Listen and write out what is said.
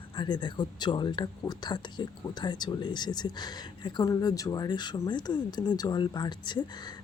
আরে দেখো জলটা কোথা থেকে কোথায় চলে এসেছে। এখন হলো জোয়ারের সময়, তো এর জন্য জল বাড়ছে।